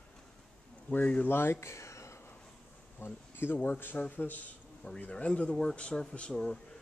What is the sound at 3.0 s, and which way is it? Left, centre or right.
Speech, left.